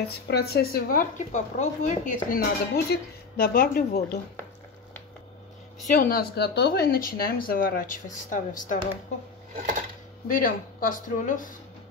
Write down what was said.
В процессе варки попробую, если надо будет, добавлю воду. Все у нас готово и начинаем заворачивать. Ставим в сторонку. Берем кастрюлю.